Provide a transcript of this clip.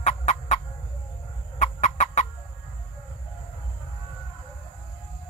(no speech)